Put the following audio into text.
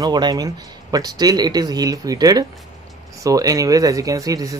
Know what I mean, but still it is heel fitted. So anyways, as you can see, this is